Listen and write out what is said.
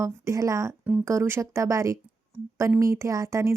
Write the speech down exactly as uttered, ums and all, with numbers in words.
ह्याला करू शकता बारीक, पण मी इथे हाताने.